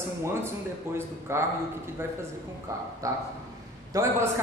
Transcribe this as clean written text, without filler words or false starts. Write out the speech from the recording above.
Um antes e um depois do carro e o que que ele vai fazer com o carro, tá? Então é basicamente